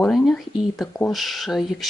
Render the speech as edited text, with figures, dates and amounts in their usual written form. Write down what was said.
І також, якщо